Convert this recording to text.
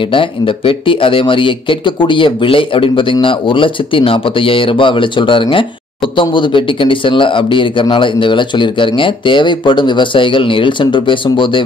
இந்த பெட்டி அதே மாதிரியே கேட்கக்கூடிய விலை அப்படின்னு பார்த்தீங்கன்னா 1,45,000 ரூபாய் விலை சொல்றாருங்க. 19 பெட்டி கண்டிஷனில் அப்படி இருக்கிறனால இந்த விலை சொல்லியிருக்காருங்க. தேவைப்படும் விவசாயிகள் நேரில் சென்று பேசும்போது.